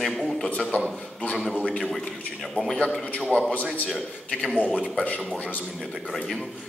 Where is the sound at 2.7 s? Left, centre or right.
Centre.